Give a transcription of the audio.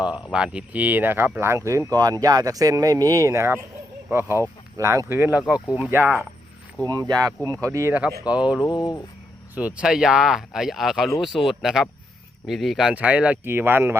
หว่านทีนะครับล้างพื้นก่อนหญ้าจากเส้นไม่มีนะครับ ก็เขาล้างพื้นแล้วก็คุมหญ้าคุมยาคุมเขาดีนะครับเขารู้สูตรใช้ยาเขารู้สูตรนะครับ วิธีการใช้แล้วกี่วัน